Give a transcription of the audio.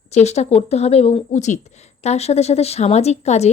চেষ্টা করতে হবে এবং উচিত। তার সাথে সাথে সামাজিক কাজে।